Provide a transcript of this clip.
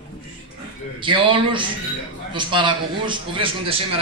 Και όλους τους παραγωγούς που βρίσκονται σήμερα.